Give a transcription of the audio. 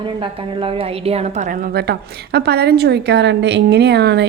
ഉണ്ടാക്കാനുള്ള ഒരു ഐഡിയ ആണ് പറയുന്നത് കേട്ടോ. അപ്പോൾ പലരും ചോദിക്കാറുണ്ട് എങ്ങനെയാണ്